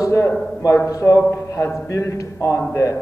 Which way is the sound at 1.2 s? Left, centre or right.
Left.